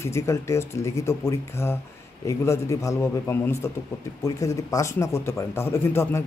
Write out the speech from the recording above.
physical test, লিখিত পরীক্ষা এগুলো যদি ভালোভাবে বা মনস্তাত্ত্বিক পরীক্ষা যদি পাশ না করতে পারেন, তাহলে কিন্তু আপনার